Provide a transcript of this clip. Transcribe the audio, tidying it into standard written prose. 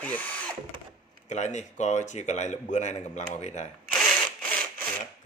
ទៀតកន្លែងនេះក៏ជាកន្លែងល្បឿនហើយនឹងកម្លាំងរបស់វាដែរ។